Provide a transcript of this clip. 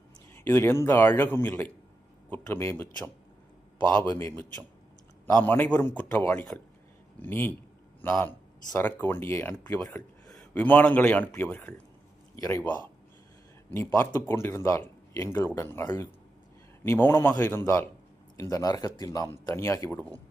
இதில் எந்த அழகும் இல்லை. குற்றமே மிச்சம், பாவமே மிச்சம். நாம் அனைவரும் குற்றவாளிகள். நீ, நான், சரக்கு வண்டியை அனுப்பியவர்கள், விமானங்களை அனுப்பியவர்கள். இறைவா, நீ பார்த்து கொண்டிருந்தால் எங்களுடன் அழு. நீ மௌனமாக இருந்தால் இந்த நரகத்தில் நாம் தனியாகி விடுவோம்.